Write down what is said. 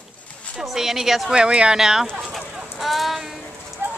Jesse, any guess where we are now?